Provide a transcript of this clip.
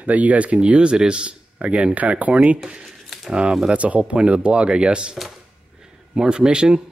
that you guys can use. It is, again, kind of corny, but that's the whole point of the blog, I guess. More information,